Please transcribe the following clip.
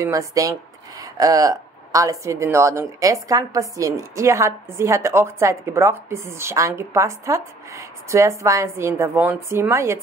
Wie man es denkt, alles wird in Ordnung. Es kann passieren. Sie hatte auch Zeit gebraucht, bis sie sich angepasst hat. Zuerst waren sie in der Wohnzimmer, jetzt